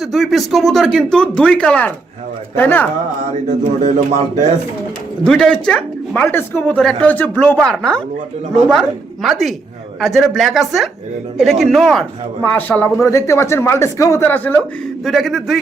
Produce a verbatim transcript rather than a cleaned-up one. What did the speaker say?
দুই পিস কবুতর কিন্তু দুই কালার, হ্যাঁ ভাই, তাই না? আর এটা দুটোটা হলো মাল্টেস। দুইটা হচ্ছে মাল্টেস কবুতর, একটা হচ্ছে ব্লোবার না? ব্লোবারটা হলো ব্লোবার মাদি। মাদি, হ্যাঁ ভাই। আর যেটা ব্ল্যাক আছে এটা হলো এটা কি নর। হ্যাঁ ভাই। মাশাআল্লাহ বন্ধুরা দেখতে পাচ্ছেন মাল্টেস কবুতর আসলে দুইটা কিন্তু দুই।